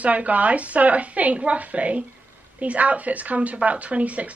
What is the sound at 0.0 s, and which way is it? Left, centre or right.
A woman's voice, right.